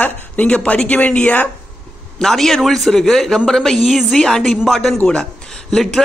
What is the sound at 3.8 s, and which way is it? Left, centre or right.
Speech, centre.